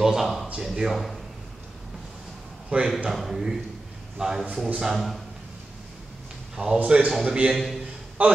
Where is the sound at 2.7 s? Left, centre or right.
Right.